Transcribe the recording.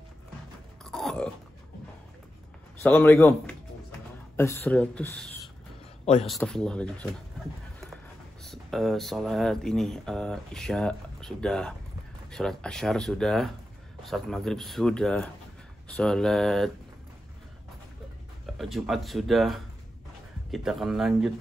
Assalamualaikum. 100. Oh ya, astagfirullahaladzim. Salat ini Isya sudah, salat Asyar sudah, salat Maghrib sudah, salat Jumat sudah. Kita akan lanjut.